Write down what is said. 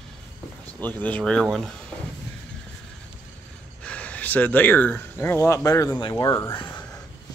Look at this rear one. Said they're a lot better than they were.